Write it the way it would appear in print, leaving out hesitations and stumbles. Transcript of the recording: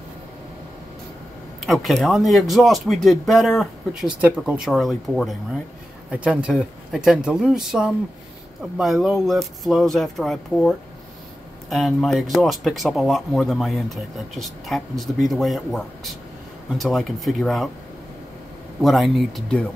Okay, on the exhaust we did better, which is typical Charlie porting, right? I tend to lose some of my low lift flows after I port, and my exhaust picks up a lot more than my intake. That just happens to be the way it works until I can figure out what I need to do.